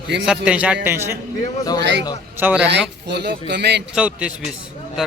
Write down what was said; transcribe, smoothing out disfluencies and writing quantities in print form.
87 88 94 follow, comment. 34 20. तर.